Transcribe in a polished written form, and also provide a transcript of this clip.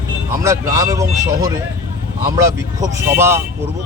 আমরা গ্রাম এবং শহরে আমরা বিক্ষোভ সভা করব।